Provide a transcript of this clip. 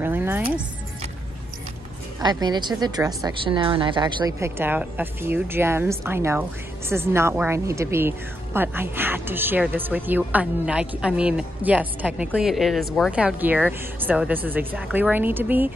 Really nice. I've made it to the dress section now, and I've actually picked out a few gems. I know this is not where I need to be, but I had to share this with you. A Nike, I mean, yes, technically it is workout gear, so this is exactly where I need to be.